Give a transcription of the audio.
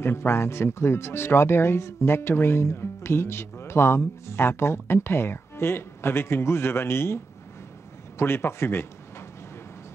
In France includes strawberries, nectarine, peach, plum, apple, and pear. Et avec une gousse de vanille pour les parfumer.